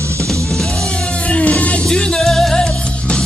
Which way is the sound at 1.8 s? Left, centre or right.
Centre.